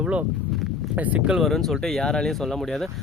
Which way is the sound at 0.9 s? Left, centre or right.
Right.